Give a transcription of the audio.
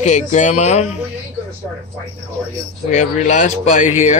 Okay, Grandma, we have your last bite here.